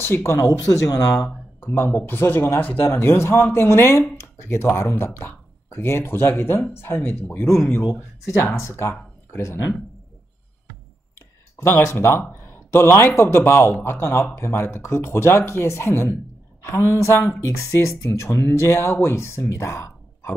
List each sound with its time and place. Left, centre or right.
0.0 s speech: left
0.8 s speech: left
1.7 s speech: left
11.5 s speech: left